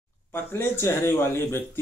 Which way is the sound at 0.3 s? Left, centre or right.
Left.